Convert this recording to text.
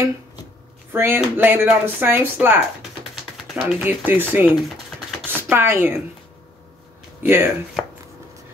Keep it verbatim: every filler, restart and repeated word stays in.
Friend landed on the same slot. Trying to get this in. Spying. Yeah.